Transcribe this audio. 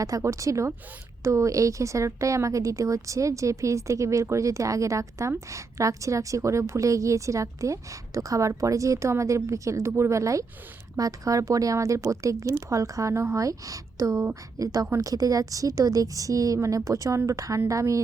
ব্যথা করছিল, তো এই খেসারতটাই আমাকে দিতে হচ্ছে যে ফ্রিজ থেকে বের করে যদি আগে রাখতাম, রাখছি রাখছি করে ভুলে গিয়েছি রাখতে। তো খাবার পরে যেহেতু আমাদের বিকেল দুপুরবেলায় ভাত খাওয়ার পরে আমাদের প্রত্যেক দিন ফল খাওয়ানো হয়, তো তখন খেতে যাচ্ছি, তো দেখছি মানে প্রচণ্ড ঠান্ডা। আমি।